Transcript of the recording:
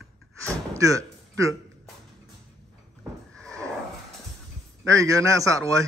Do it. Do it. There you go. Now it's out of the way.